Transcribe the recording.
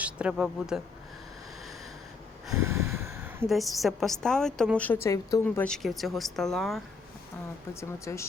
Треба буде десь все поставити, тому що цієї тумбочки, цього стола, а потім оцього.